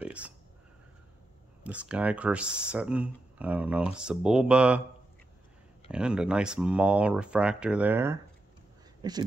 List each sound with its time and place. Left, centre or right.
0.0 s a sound: centre
1.6 s speech: centre
5.9 s speech: centre